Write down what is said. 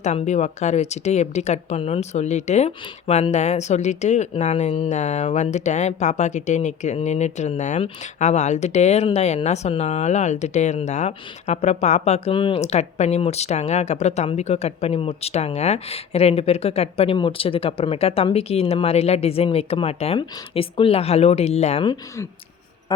தம்பி உக்கார வச்சுட்டு எப்படி கட் பண்ணணுன்னு சொல்லிவிட்டு வந்தேன். சொல்லிவிட்டு நான் இந்த வந்துட்டேன். பாப்பா கிட்டே நின்றுட்டு இருந்தேன். அவள் அழுதுகிட்டே இருந்தா, என்ன சொன்னாலும் அழுதுகிட்டே இருந்தா. அப்புறம் பாப்பாக்கும் கட் பண்ணி முடிச்சிட்டாங்க. அதுக்கப்புறம் தம்பிக்கும் கட் பண்ணி முடிச்சிட்டாங்க. ரெண்டு பேருக்கும் கட் பண்ணி முடிச்சதுக்கப்புறமேட்டா தம்பிக்கு இந்த மாதிரிலாம் டிசைன் வைக்க மாட்டேன், ஸ்கூலில் அலோடு இல்லை.